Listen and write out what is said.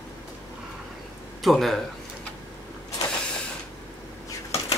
今日ね。